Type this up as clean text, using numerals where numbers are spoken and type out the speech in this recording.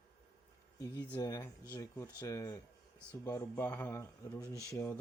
I widzę, że kurczę, Subaru Baja różni się od